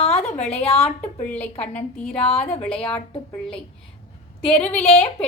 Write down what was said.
விளையாட்டு பிள்ளை கண்ணன், தீராத விளையாட்டு பிள்ளை. தெருவிலே.